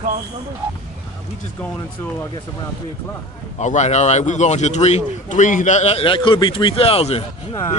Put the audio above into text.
College number? We just going until I guess around 3 o'clock. All right, all right. We going to three. That could be 3,000. Nah.